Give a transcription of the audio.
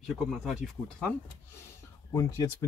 Hier kommt man relativ gut dran. Und jetzt bin